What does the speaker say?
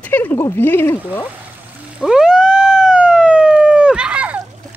밑에 있는 거 위에 있는 거야? 오!